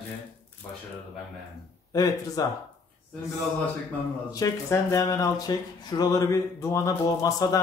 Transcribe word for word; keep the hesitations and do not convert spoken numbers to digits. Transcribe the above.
Başarılı, ben beğendim. Evet Rıza. Benim biraz daha çekmem lazım. Çek sen de hemen al çek. Şuraları bir dumana boğ. Masada.